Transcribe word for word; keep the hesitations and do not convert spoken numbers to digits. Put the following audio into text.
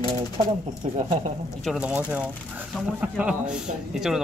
네, 촬영 부스가. 이쪽으로 넘어오세요. 넘어오십시오. 이쪽으로.